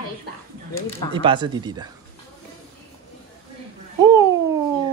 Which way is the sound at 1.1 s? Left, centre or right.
Centre.